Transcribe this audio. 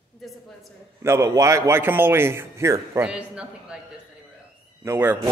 Discipline, sir. No, but why come all the way here? Go ahead. There's nothing like this anywhere else. Nowhere.